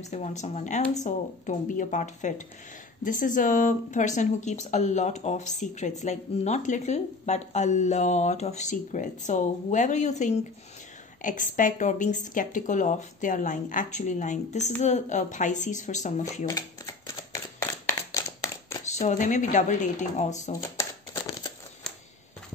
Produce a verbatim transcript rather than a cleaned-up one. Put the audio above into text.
They want someone else, so don't be a part of it. This is a person who keeps a lot of secrets, like not little, but a lot of secrets. So whoever you think, expect, or being skeptical of, they are lying, actually lying. This is a, a Pisces for some of you. So they may be double dating also.